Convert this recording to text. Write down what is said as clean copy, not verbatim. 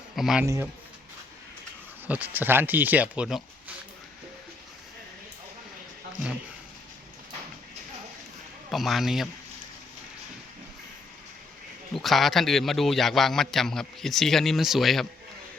ประมาณนี้ครับ สถานที่แคบโพดเนาะ ครับ ประมาณนี้ครับ ลูกค้าท่านอื่นมาดูอยากวางมัดจำครับเห็นสีคันนี้มันสวยครับ